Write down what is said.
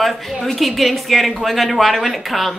But we keep getting scared and going underwater when it comes.